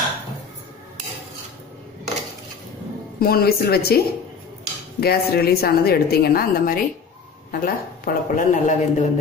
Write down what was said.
3 whistle வச்சு case release ஆனது எடுத்தீங்கன்னா இந்த மாதிரி நல்லா பொல பொல நல்லா வெந்து வந்து.